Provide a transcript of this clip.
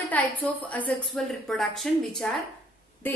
Types of asexual reproduction which are there.